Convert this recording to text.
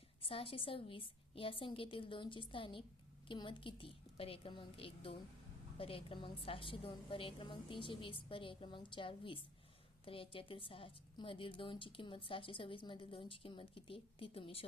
626 या संख्येतील दोनची स्थानिक किंमत किती? पर्याय क्रमांक 1 2, पर्याय क्रमांक 602, पर्याय क्रमांक 320, पर्याय क्रमांक 4 20. तर याच्यातील 6 मधील दोनची किंमत, 626 मधील दोनची किंमत किती ती तुम्ही शोधा.